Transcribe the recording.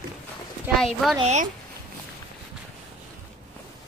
자, 이번엔.